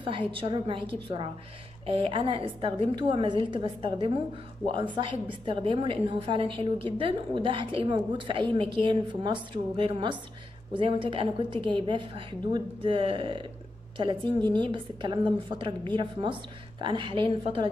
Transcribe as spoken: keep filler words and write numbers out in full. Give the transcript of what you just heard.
فهيتشرب معاكي بسرعة. أنا استخدمته وما زلت بستخدمه، وانصحك باستخدامه لأن هو فعلا حلو جدا، وده هتلاقيه موجود في اي مكان في مصر وغير مصر. وزي ما قلت لك أنا كنت جايباه في حدود تلاتين جنيه، بس الكلام ده من فترة كبيرة في مصر، فأنا حاليا الفترة.